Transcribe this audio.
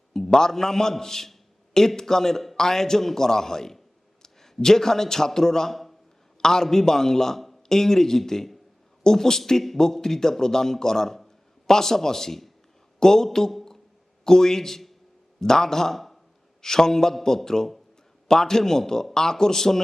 বারনামাজ ইতকানের আয়োজন করা হয়, যেখানে ছাত্ররা আরবি, বাংলা, ইংরেজিতে উপস্থিত বক্তৃতা প্রদান করার পাশাপাশি কৌতুক, কুইজ, ধাঁধা, সংবাদপত্র পাঠের মতো আকর্ষণীয়।